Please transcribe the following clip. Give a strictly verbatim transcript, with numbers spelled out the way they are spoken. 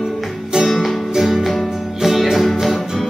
E นะครับ